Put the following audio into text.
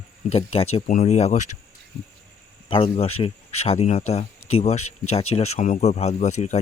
গেছে 15ই আগস্ট ভারতবর্ষের স্বাধীনতা দিবস, যা ছিল সমগ্র ভারতবাসীর কাছে।